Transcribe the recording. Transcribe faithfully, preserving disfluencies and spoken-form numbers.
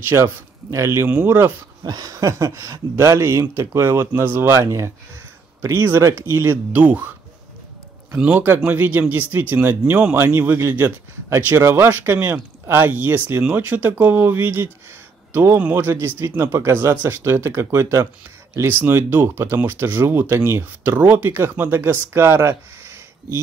Лемуров, дали им такое вот название. Призрак или дух. Но, как мы видим, действительно, днем они выглядят очаровашками, а если ночью такого увидеть, то может действительно показаться, что это какой-то лесной дух, потому что живут они в тропиках Мадагаскара.